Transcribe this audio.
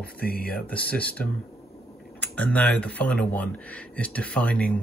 the system. And now the final one is defining